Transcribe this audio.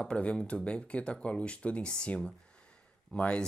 Para ver muito bem porque está com a luz toda em cima. Mas